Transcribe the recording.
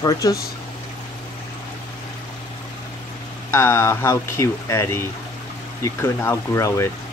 Purchase. Ah, how cute, Eddie. You couldn't outgrow it.